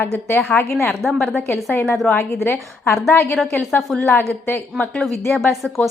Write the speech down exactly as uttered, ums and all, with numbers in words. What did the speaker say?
ಆಗುತ್ತೆ. ಹಾಗೆಯೇ ಅರ್ಧಂಬರ್ಧ ಕೆಲಸ ಏನಾದರೂ ಆಗಿದ್ರೆ ಅರ್ಧ ಆಗಿರೋ ಕೆಲಸ ಫುಲ್ ಆಗುತ್ತೆ. ಮಕ್ಕಳು ವಿದ್ಯಾಭ್ಯಾಸಕ್ಕೋಸ್ಕರ.